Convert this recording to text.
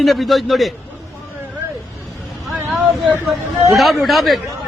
ಬಿದ್ದೋಯ್ತು ನೋಡಿ. ಉಠಾಬಿ ಉಠಾಬಿ.